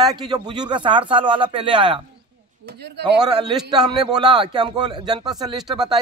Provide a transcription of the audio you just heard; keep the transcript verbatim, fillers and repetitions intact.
कि जो बुजुर्ग साठ साल वाला पहले आया और लिस्ट हमने बोला कि हमको जनपद से लिस्ट बताई।